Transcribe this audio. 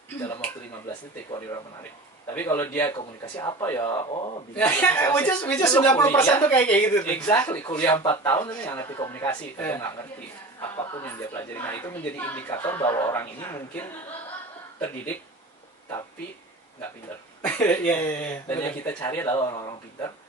Dalam waktu 15 detik, wah, dia orang menarik. Tapi kalau dia komunikasi apa ya, oh, bingung. Which is 90% tuh kayak kayak gitu tuh. Exactly, kuliah 4 tahun tapi nggak ngerti komunikasi atau nggak ngerti apapun yang dia pelajari. Nah, itu menjadi indikator bahwa orang ini mungkin terdidik tapi nggak pintar. Iya. Dan yang kita cari adalah orang-orang pintar.